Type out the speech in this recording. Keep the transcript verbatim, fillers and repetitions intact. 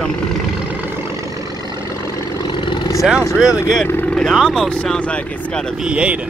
Sounds really good. It almost sounds like it's got a V eight in